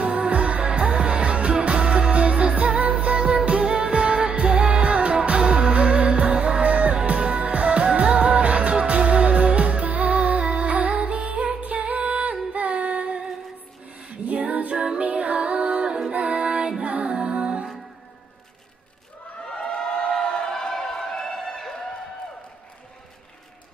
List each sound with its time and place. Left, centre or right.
0.3 s music: right
14.0 s music: right
19.5 s a sound: left